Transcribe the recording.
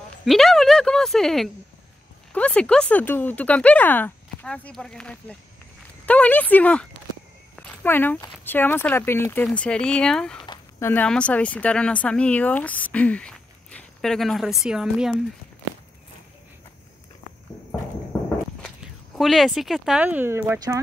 Mirá, boludo, cómo se cosa tu campera. Ah, sí, porque es reflejo. Está buenísimo. Bueno, llegamos a la penitenciaría, donde vamos a visitar a unos amigos. Espero que nos reciban bien. Julia, ¿decís que está el guachón?